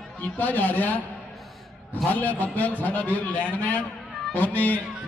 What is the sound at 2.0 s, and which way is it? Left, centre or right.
A man's voice, left.